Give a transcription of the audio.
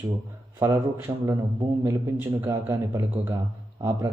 ఫలవృక్షములను భూమి మొలిపించునుగాక అని పలుకగా ఆ.